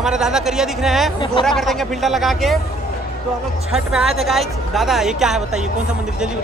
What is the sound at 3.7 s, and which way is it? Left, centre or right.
Speech, centre.